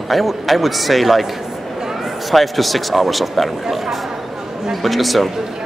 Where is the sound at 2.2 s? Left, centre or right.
Centre.